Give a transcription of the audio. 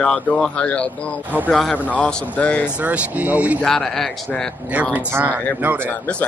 Y'all doing? How y'all doing? Hope y'all having an awesome day. Yes, sir, You know we gotta ask that, you know every time. You know that. It's an